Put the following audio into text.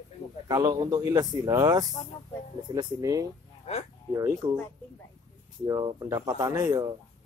Kalau untuk iles-iles, iles-iles ini ya iku. Ya pendapatannya ya.